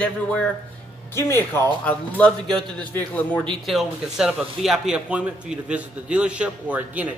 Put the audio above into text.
Everywhere. Give me a call. I'd love to go through this vehicle in more detail. We can set up a VIP appointment for you to visit the dealership or, again, a